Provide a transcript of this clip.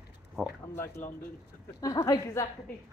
Hot. Unlike London. Exactly.